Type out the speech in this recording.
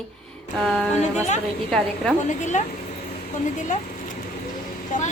मस्तपैकी कार्यक्रम. कोणी दिला? कोणी दिला?